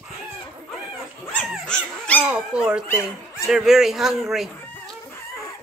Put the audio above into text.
Oh, poor thing. They're very hungry.